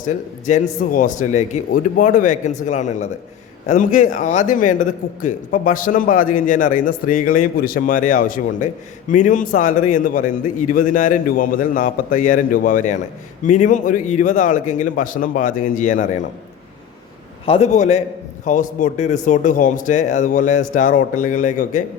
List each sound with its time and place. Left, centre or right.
0.1 s a man's voice: left
17.4 s a man's voice: left